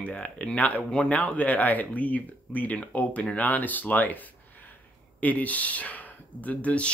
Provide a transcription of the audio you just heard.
That. And now that I lead an open and honest life, it is the